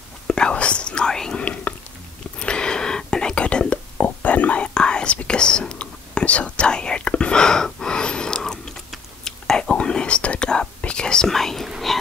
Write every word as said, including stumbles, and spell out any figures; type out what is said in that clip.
I was snoring and I couldn't open my eyes because I'm so tired. I only stood up because my